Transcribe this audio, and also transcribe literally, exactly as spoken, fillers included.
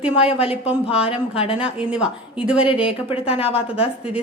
കൃത്യമായ വലിപ്പം, ഭാരം, ഘടന എന്നിവ ഇതുവരെ രേഖപ്പെടുത്താനാവാത്തത് സ്ഥിതി.